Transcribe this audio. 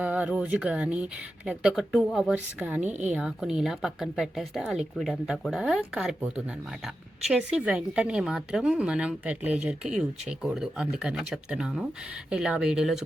రోజు కానీ లేకపోతే ఒక 2 అవర్స్ కానీ ఈ ఆకుని ఇలా పక్కన పెట్టేస్తే ఆ లిక్విడ్ అంతా కూడా కారిపోతుంది అనమాట. చేసి వెంటనే మాత్రం మనం ఫెర్టిలైజర్కి యూజ్ చేయకూడదు. అందుకనే చెప్తున్నాను. ఇలా వీడియోలో.